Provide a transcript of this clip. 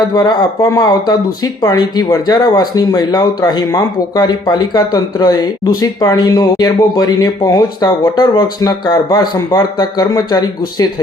દ્વારા આપવામાં આવતા દૂષિત પાણીથી વણઝારાવાસની મહિલાઓ ત્રાહિમામ પોકારી. પાલિકા તંત્રએ દૂષિત પાણીનો કેરબો ભરીને પહોંચતા વોટર વર્ક્સના કારભાર સંભાળતા કર્મચારી ગુસ્સે થયા.